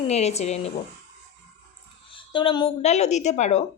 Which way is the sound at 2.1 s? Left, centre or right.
Left.